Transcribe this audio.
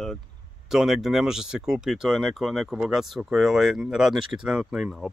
To negde ne može se kupi, to je neko bogatstvo koje ovaj Radnički trenutno ima.